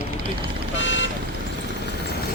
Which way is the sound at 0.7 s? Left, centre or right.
Left.